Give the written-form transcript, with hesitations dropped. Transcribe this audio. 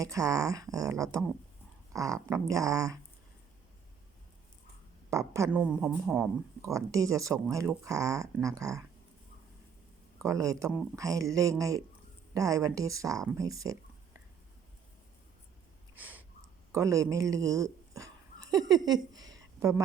คะเราต้อง อาบน้ำยา ปรับผ้านุ่มหอมๆก่อนที่จะส่งให้ลูกค้านะคะ ก็เลยต้องให้เร่งให้ได้วันที่3ให้เสร็จ ก็เลยไม่รื้อ ประมาณ